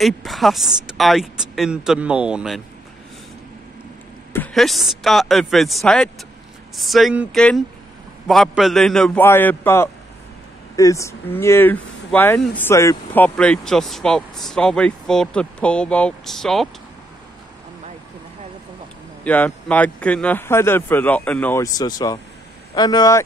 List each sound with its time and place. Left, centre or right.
0.0 s speech: centre
4.3 s speech: centre
19.2 s speech: centre